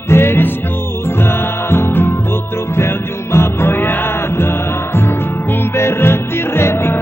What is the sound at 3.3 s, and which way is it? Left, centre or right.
Music, left.